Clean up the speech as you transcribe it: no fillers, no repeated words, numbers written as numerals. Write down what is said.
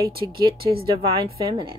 To get to his divine feminine.